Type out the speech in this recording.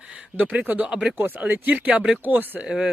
До прикладу, абрикос, але тільки абрикос.